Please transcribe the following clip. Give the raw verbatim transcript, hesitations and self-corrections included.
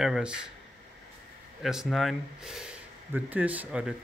R S S nine, but these are the